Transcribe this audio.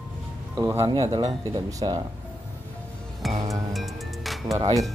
Keluhannya adalah tidak bisa keluar air.